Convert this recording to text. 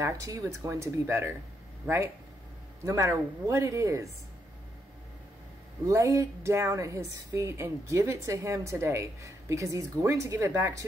Back to you, it's going to be better, right? No matter what it is, lay it down at his feet and give it to him today, because he's going to give it back to